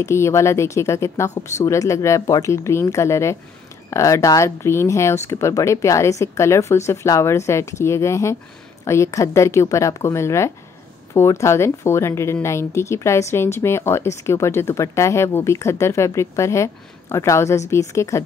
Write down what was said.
कि ये वाला देखिएगा कितना खूबसूरत लग रहा है, bottle green colour है, डार्क ग्रीन है, उसके ऊपर बड़े प्यारे से कलरफुल से फ्लावर्स ऐड किए गए हैं और ये खद्दर के ऊपर आपको मिल रहा है 4490 की प्राइस रेंज में। और इसके ऊपर जो दुपट्टा है वो भी खद्दर फैब्रिक पर है और ट्राउज़र्स भी इसके खद्दर।